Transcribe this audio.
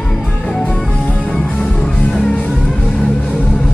(no speech)